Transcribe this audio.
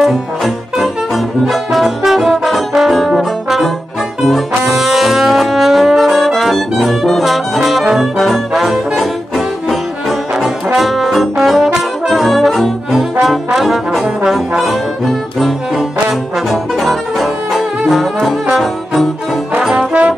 (no speech)